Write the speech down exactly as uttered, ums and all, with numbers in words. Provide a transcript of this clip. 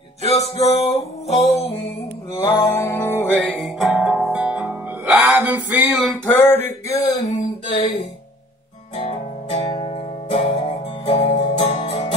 You just grow old along the way. But I've been feeling pretty good today.